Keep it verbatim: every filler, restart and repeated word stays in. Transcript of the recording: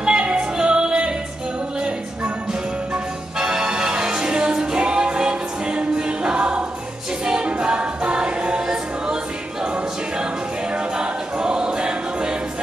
Let it snow, let it snow, let it snow. She doesn't care if it's ten below. She's sitting by the fire, this cozy glow. She don't care about the cold and the winds.